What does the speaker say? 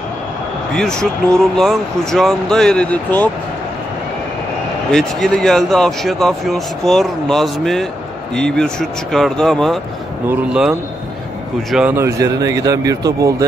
Bir şut Nurullah'ın kucağında eridi top. Etkili geldi Afjet Afyonspor. Nazmi iyi bir şut çıkardı ama Nurullah'ın kucağına üzerine giden bir top oldu.